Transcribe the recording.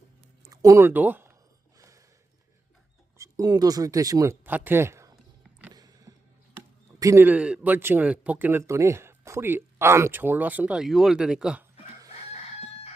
오늘도 응도설 대심을 밭에 비닐 멀칭을 벗겨냈더니 풀이 엄청 올라왔습니다. 6월 되니까.